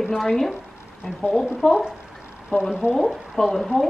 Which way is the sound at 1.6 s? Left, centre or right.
Centre.